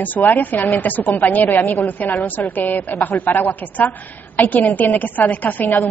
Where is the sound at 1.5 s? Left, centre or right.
Left.